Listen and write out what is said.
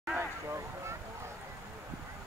Thanks, Joe.